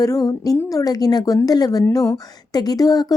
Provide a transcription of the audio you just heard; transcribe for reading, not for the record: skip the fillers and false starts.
ನಿನ್ನೊಳಗಿನ ಗೊಂದಲವನ್ನು ತೆಗೆದುಹಾಕುತ್ತಾರೆ.